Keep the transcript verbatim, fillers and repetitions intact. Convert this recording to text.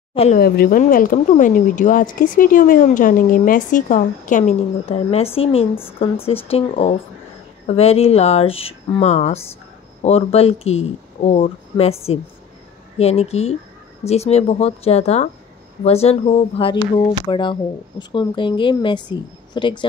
Hello everyone, welcome to my new video. आज की इस वीडियो में हम जानेंगे मैसी का क्या मीनिंग होता है। Massy means consisting of very large mass और बल्कि और मैसिव, यानी कि जिसमें बहुत ज़्यादा वज़न हो, भारी हो, बड़ा हो, उसको हम कहेंगे मैसी। For example.